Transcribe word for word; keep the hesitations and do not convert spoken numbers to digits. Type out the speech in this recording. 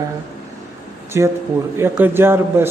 જેતપુર એક હજાર બસો.